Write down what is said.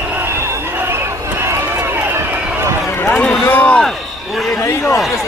Uno.